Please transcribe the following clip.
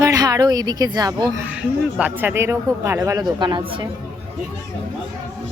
এবার আরও এইদিকে যাব, বাচ্চাদেরও খুব ভালো ভালো দোকান আছে।